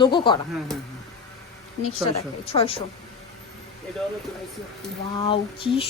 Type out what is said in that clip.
Logo করা। হ্যাঁ হ্যাঁ হ্যাঁ। নেক্সটটা দেখাই, 600। ওয়াও, কি।